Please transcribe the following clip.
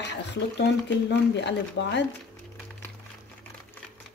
رح اخلطهم كلهم بقلب بعض.